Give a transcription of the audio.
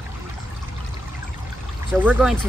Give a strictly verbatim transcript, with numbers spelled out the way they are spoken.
So we're going to